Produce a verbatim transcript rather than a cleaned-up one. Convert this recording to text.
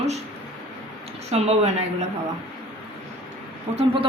সম্ভব হয় না এগুলো খাওয়া। প্রথম প্রথম।